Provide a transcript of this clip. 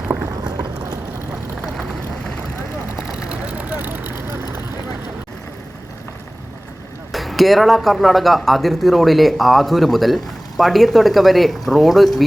കേരള കർണാടക അതിർത്തി റോഡിലെ ആധൂര് മുതൽ പടിയത്തടുക്ക വരെ റോഡ്.